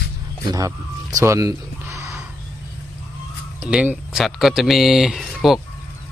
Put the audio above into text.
นะครับ ส่วน เลี้ยงสัตว์ก็จะมีพวก